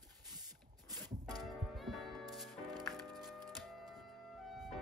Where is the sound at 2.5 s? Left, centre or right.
Centre.